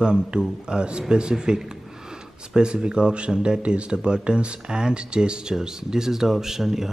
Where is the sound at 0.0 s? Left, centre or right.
Right.